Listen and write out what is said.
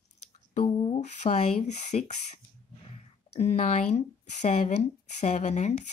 2, 5, 6, 9, 7, 7 and